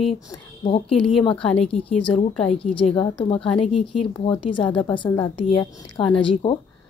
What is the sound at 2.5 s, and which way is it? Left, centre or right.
Speech, left.